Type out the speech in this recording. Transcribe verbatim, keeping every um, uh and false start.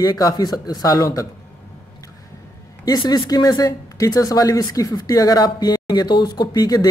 है काफ़ी सालों तक। इस विस्की में से टीचर्स वाली विस्की फिफ्टी अगर आप पियेंगे तो उसको पी के।